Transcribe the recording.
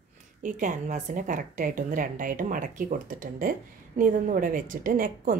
ഈ ക്യാൻവാസിനെ കറക്റ്റായിട്ടൊന്ന് രണ്ടായിട്ട് മടക്കി കൊടുത്തിട്ടുണ്ട്. ഇനി ഇതൊന്നും ഇവിടെ വെച്ചിട്ട് നെക്കൊന്ന്